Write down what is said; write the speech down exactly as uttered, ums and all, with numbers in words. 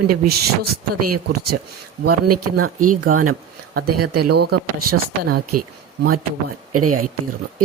വിശ്വസ്തതയെക്കുറിച്ച് വർണ്ണിക്കുന്ന ഈ ഗാനം അദ്ദേഹത്തെ ലോക പ്രശസ്തനാക്കി മാറ്റുവാൻ ഇടയായിത്തീർന്നു.